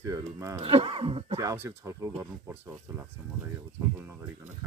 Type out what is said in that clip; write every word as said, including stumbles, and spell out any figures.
त्योहरूमा चाहिँ आवश्यक छलफल गर्नुपर्छ जस्तो लाग्छ मलाई। अब छलफल नगरिकन।